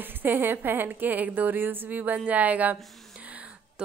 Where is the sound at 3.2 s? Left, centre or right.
Right.